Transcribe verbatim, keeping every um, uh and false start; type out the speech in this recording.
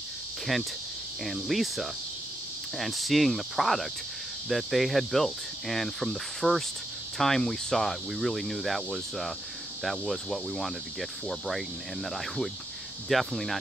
Kent and Lisa and seeing the product that they had built. And from the first time we saw it, we really knew that was, uh, that was what we wanted to get for Brighton, and that I would definitely not